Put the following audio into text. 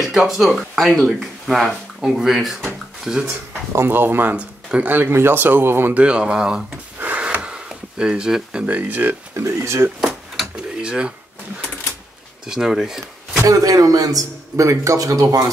Kapstok. Eindelijk. Na ongeveer, wat is het? Anderhalve maand. Kan ik eindelijk mijn jassen overal van mijn deur afhalen. Deze en deze en deze en deze. Het is nodig. En het ene moment ben ik een kapstok aan het ophangen.